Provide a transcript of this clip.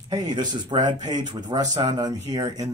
Hey, this is Brad Page with Russound. I'm here in